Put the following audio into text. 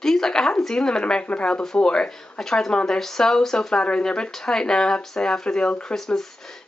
These, like, I hadn't seen them in American Apparel before. I tried them on. They're so, so flattering. They're a bit tight now, I have to say, after the old Christmas